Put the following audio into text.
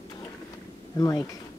And like